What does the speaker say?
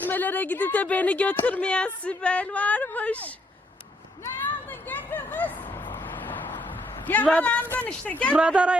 Gezmelere gidip de beni götürmeyen Sibel varmış. Ne aldın getir kız. Yakalandın işte gel. Radara.